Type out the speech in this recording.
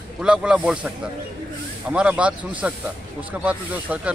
खुला खुला बोल सकता, हमारा बात सुन सकता। उसके बाद जो सरकार।